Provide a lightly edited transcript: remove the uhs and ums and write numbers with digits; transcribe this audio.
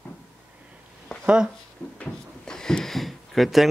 Huh? Good thing.